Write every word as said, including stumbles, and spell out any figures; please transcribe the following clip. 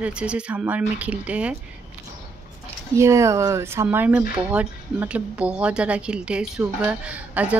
अच्छे से समर में खिलते हैं। ये समर में बहुत मतलब बहुत ज़्यादा खिलते हैं। सुबह जब।